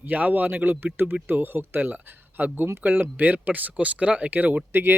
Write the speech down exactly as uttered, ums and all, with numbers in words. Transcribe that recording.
ಯಾವ ಆನೆಗಳು ಬಿಟ್ಟು ಬಿಟ್ಟು ಹೋಗ್ತಾ ಇಲ್ಲ. ಆ ಗುಂಪುಗಳನ್ನ ಬೇರ್ಪಡಿಸೋಕ್ಕೋಸ್ಕರ, ಯಾಕೆಂದರೆ ಒಟ್ಟಿಗೆ.